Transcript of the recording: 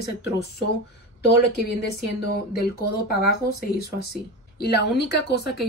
Se trozó todo lo que viene siendo del codo para abajo, se hizo así. Y la única cosa que